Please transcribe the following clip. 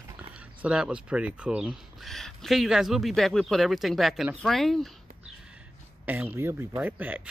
So that was pretty cool. Okay, you guys, we'll be back. We'll put everything back in the frame, and we'll be right back.